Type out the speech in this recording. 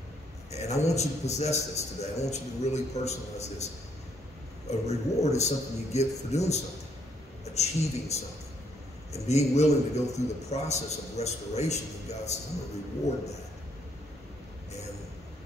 And I want you to possess this today. I want you to really personalize this. A reward is something you get for doing something, achieving something, and being willing to go through the process of restoration. And God says, I'm going to reward that. And